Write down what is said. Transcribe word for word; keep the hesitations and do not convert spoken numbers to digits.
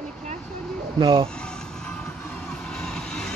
Any cash on you? No.